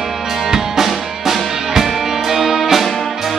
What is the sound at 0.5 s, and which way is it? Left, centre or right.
Music, centre.